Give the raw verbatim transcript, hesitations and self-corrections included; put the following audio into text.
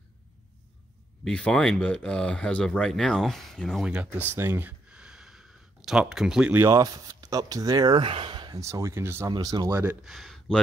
be fine. But uh, as of right now, you know, we got this thing topped completely off up to there, and so we can just, I'm just gonna let it let